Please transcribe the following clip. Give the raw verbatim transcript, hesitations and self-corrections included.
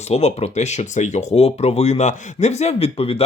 Слова про те, що це його провина, не взяв відповідальність.